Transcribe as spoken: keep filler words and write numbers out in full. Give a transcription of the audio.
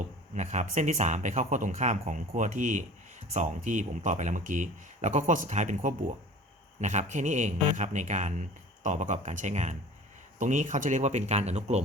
นะครับ เส้นที่ สาม ไปเข้าขั้วตรงข้ามของขั้วที่ สอง ที่ผมต่อไปแล้วเมื่อกี้ แล้วก็ขั้วสุดท้ายเป็นขั้วบวก นะครับ แค่นี้เองนะครับในการต่อประกอบการใช้งาน ตรงนี้เขาจะเรียกว่าเป็นการอนุกรม